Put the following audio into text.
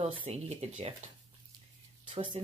You'll see, you get the gist. Twisting.